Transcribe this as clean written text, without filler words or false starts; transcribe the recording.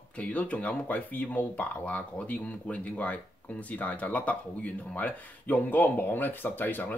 其餘都仲有乜鬼 Free Mobile 啊嗰啲咁古靈精怪公司，但係就甩得好遠，同埋咧用嗰個網咧，實際上咧。